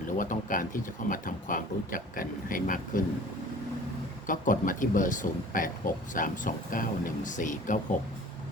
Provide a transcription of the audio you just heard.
หรือว่าต้องการที่จะเข้ามาทำความรู้จักกันให้มากขึ้น ก็กดมาที่เบอร์ 0863291496